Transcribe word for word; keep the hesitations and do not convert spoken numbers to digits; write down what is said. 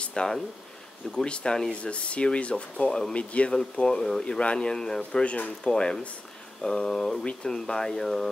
The Gulistan is a series of po- uh, medieval po- uh, Iranian uh, Persian poems uh, written by uh,